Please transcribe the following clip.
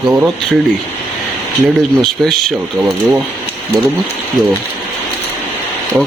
કવરો 3D લેડીઝનું special cover જુઓ, બરોબર? જુઓ.